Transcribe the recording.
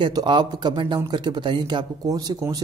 तो आप comment down करके बताइए कि आपको कौन से कौन से।